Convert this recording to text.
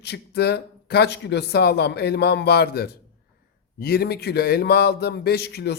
Çıktı. Kaç kilo sağlam elmam vardır? 20 kilo elma aldım. 5 kilo.